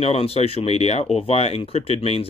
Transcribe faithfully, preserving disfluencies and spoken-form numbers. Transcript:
Not on social media or via encrypted means.